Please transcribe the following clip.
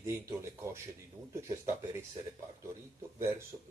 Dentro le cosce di Nut, cioè sta per essere partorito, verso.